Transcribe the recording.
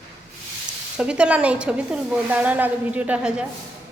ছবি তোলা নেই, ছবি তুলবো, দাঁড়ান আগে ভিডিওটা হয়ে যায়।